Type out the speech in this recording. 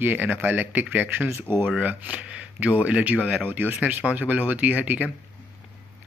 ये anaphylactic reactions और जो एलर्जी वगैरह होती है उसमें रिस्पॉन्सिबल होती है, ठीक है।